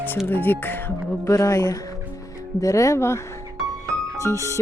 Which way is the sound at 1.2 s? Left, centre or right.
Left.